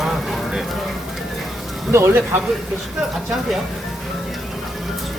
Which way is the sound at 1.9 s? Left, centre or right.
Right.